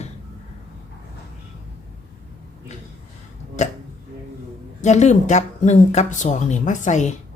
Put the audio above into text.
จะ อย่าลืมจับ1กับ2นี่มาใส่